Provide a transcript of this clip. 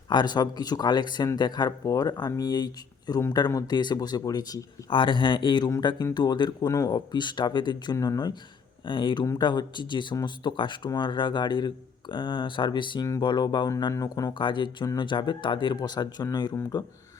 আর সব কিছু কালেকশন দেখার পর আমি এই রুমটার মধ্যে এসে বসে পড়েছি। আর হ্যাঁ, এই রুমটা কিন্তু ওদের কোনো অফিস স্টাফেদের জন্য নয়। এই রুমটা হচ্ছে যে সমস্ত কাস্টমাররা গাড়ির সার্ভিসিং বলো বা অন্যান্য কোনো কাজের জন্য যাবে, তাদের বসার জন্য এই রুমটা।